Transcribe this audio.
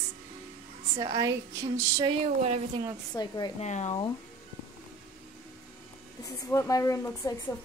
So I can show you what everything looks like right now. This is what my room looks like so